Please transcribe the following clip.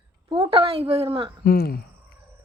பூட்டை வாங்கி போயிருமா. ம்.